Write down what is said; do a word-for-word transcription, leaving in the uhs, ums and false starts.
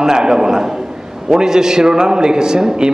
আগাবো না। উনি যে শিরোনাম লিখেছেন।